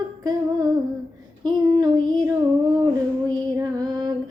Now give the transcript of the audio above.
என் உயிரோடு உயிராக.